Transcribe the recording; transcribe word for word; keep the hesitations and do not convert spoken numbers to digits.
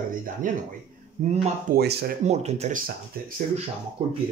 Dei danni a noi, ma può essere molto interessante se riusciamo a colpire.